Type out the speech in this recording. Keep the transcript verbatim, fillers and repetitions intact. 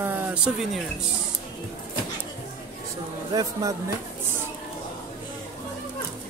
Souvenirs. So, ref magnets.